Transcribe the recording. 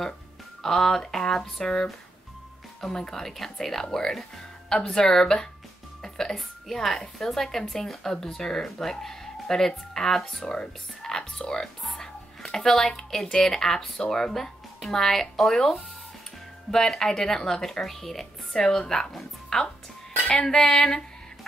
Oh my god, I can't say that word. Absorb. Yeah, it feels like I'm saying observe, like, but it's absorbs. Absorbs. I feel like it did absorb my oil, but I didn't love it or hate it. So that one's out. And then